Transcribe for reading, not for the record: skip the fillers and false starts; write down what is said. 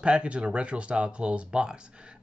Packaged in a retro style closed box.